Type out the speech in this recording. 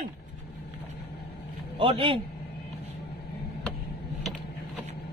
All in.